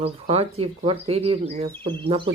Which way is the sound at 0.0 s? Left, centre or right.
Right.